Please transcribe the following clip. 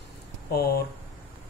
और।